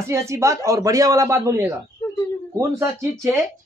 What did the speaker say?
हंसी हंसी बात और बढ़िया वाला बात बोलिएगा। कौन सा चीज छे?